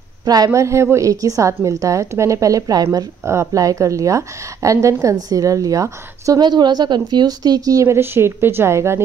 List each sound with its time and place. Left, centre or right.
0.2 s a man's voice: right
0.5 s a woman's voice: right
3.3 s a woman's voice: right
6.4 s speech: right